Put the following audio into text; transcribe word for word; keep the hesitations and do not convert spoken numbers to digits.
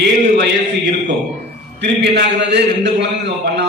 ஏழு வயசு இருக்கும். திருப்பி என்ன ஆகுறது? ரெண்டு குழந்தைங்க பண்ண.